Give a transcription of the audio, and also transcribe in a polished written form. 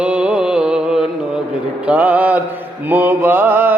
নবীর কাঁধ মোবারক।